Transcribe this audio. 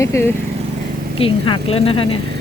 นี่คือ กิ่งหักแล้วนะคะเนี่ย